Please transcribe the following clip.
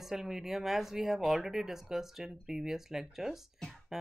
Medium, as we have already discussed in previous lectures.